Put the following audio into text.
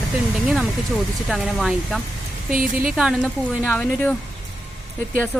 ഉണ്ടെങ്കിൽ നമുക്ക് ചോദിച്ചിട്ട് അങ്ങനെ വാങ്ങിക്കാം. ഇപ്പോൾ ഇതിൽ കാണുന്ന പൂവിന് അവനൊരു വ്യത്യാസം.